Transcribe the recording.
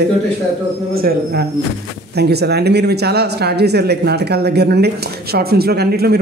తోటి స్టార్ట్ అవుతున్నాము. Sir, thank you sir. అంటే మీరు చాలా స్టార్ట్ చేశారు, లైక్ నాటకాల దగ్గర నుండి షార్ట్ ఫిల్మ్స్లో అన్నింటిలో మీరు.